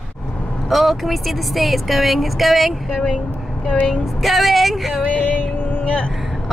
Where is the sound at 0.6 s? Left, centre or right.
Centre.